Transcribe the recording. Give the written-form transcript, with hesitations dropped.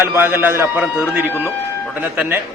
ഭാഗമല്ല, അതിലപ്പുറം തീർന്നിരിക്കുന്നു. ഉടനെ തന്നെ.